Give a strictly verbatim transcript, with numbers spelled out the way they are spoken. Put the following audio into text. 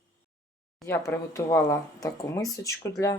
Я приготувала таку мисочку для